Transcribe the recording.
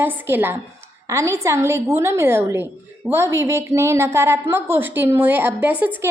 केला आणि चांगले गुण मिळवले व विवेकने नकारात्मक गोष्टींमुळे अभ्यासच केला.